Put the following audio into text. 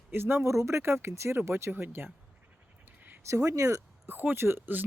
І знову рубрика "В кінці робочого дня". Сьогодні хочу